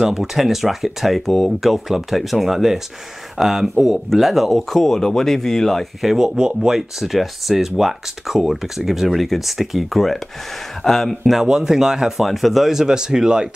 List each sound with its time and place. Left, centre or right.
0.0 s speech: centre
6.1 s speech: centre
11.3 s speech: centre